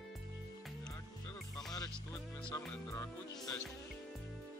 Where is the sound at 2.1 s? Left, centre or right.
Centre.